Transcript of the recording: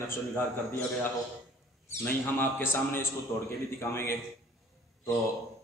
नक्शो निगार कर दिया गया हो। नहीं, हम आपके सामने इसको तोड़ के भी दिखावेंगे। तो।